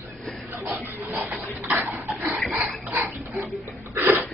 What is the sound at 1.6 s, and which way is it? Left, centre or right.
Dog, right.